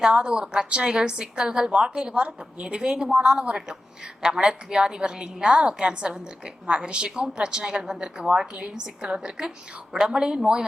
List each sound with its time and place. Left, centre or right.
0.0 s a woman's voice: centre